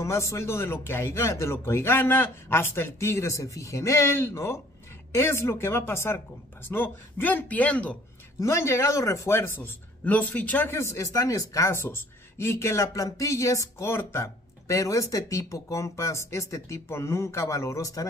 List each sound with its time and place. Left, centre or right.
0.0 s speech: left; by 8.0 s centre
8.4 s speech: left
10.0 s speech: left
10.8 s speech: left